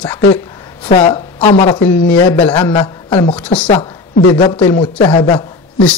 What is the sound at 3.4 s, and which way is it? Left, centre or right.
Speech, centre.